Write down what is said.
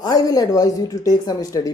I will advise you to take some study.